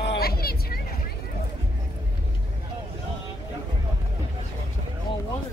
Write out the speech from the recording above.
Why did he turn around?